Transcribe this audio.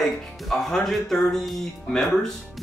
Like 130 members.